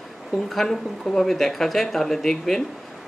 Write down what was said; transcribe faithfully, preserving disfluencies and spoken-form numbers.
পুঙ্খানুপুঙ্খভাবে দেখা যায়, তাহলে দেখবেন।